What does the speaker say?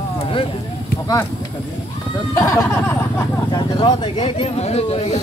Oke. Jero teh ge.